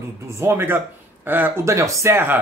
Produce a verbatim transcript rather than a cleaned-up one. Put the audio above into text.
Dos Ômega, é, o Daniel Serra.